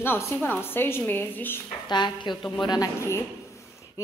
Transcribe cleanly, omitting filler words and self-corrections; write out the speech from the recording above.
Não, 5 não, 6 meses, tá? Que eu tô morando aqui.